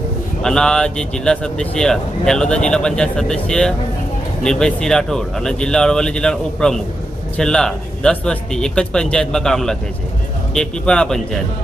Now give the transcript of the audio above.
અને આ જે જિલ્લા સદસ્ય, દેલોદા જિલ્લા પંચાયત સદસ્ય નિર્ભયસિંહ રાઠોડ અને જિલ્લા અરવલ્લી જિલ્લાના ઉપપ્રમુખ છેલ્લા 10 વર્ષથી એક જ પંચાયતમાં કામ લખે છે, એ પીપળા પંચાયત.